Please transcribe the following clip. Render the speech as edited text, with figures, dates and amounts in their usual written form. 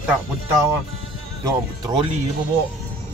Tak pun tahu lah. Tengok troli dia pun bawa.